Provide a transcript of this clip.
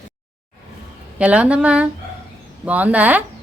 ఎలా ఉందమ్మా? బాగుందా?